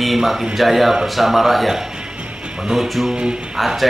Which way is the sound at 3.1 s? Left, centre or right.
Right.